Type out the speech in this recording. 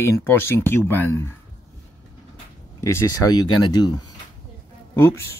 Enforcing Cuban. This is how you're gonna do. Oops.